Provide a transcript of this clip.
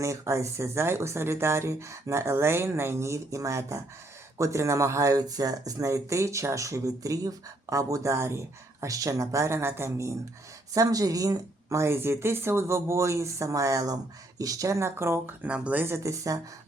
Них Айз Седай у Салідарі, на Елейн, Найнів і Мета, котрі намагаються знайти чашу вітрів в Абу Дарі, а ще на Перена та Мін. Сам же він має зійтися у двобої з Самаелом і ще на крок наблизитися.